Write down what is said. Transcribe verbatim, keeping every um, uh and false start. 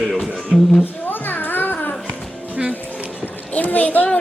지원아. 응. 이모 이걸로.